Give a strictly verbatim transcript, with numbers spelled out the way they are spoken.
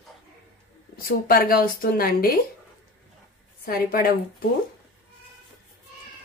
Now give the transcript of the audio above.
సూపర్గా వస్తుందండి. సరిపడ ఉప్పు.